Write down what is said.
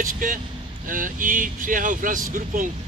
I przyjechał wraz z grupą.